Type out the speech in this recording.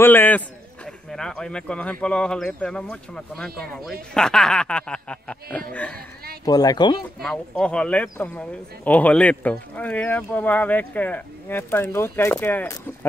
Mira, hoy me conocen por los ojolitos, no mucho, me conocen como Mahuicho. ¿Por la cómo? Ojolitos, me dicen. Ojolito. Así es, pues vas a ver que en esta industria hay que...